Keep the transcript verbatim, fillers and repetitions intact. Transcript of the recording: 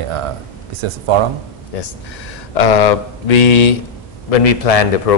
Uh, business forum? Yes. Uh, we when we plan the program.